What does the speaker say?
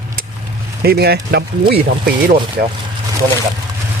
นี่เป็นไงดำอุ้ยดำปีหล่นเดี๋ยวตัวลงก่อน